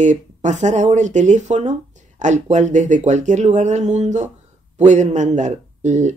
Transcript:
Pasar ahora el teléfono al cual desde cualquier lugar del mundo pueden mandar.